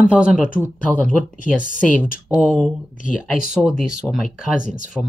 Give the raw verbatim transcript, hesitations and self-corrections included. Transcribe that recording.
Thousand or two thousand, what he has saved all year. I saw this for my cousins from.